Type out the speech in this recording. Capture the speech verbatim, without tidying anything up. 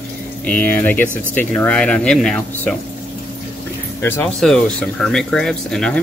And I guess it's taking a ride on him now, so. There's also some hermit crabs, and I